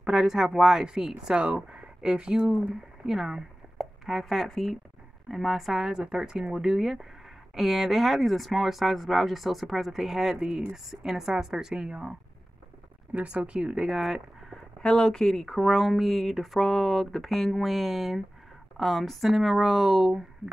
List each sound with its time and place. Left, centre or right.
0.0 s speech: centre
1.4 s speech: right
2.6 s speech: centre
5.9 s speech: centre
13.1 s speech: right; by 14.6 s centre
14.8 s speech: centre